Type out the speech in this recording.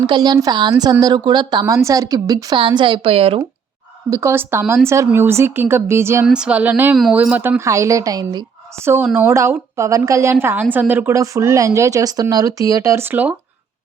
Kalyan fans అందరూ కూడా తమన్ సార్కి బిగ్ ఫ్యాన్స్ అయిపోయారు. Because Thaman sir music ఇంకా బీజిఎమ్స్ వల్లనే మూవీ మొత్తం హైలైట్ అయింది. So no doubt Pawan Kalyan fans అందరూ కూడా ఫుల్ ఎంజాయ్ చేస్తున్నారు థియేటర్స్లో.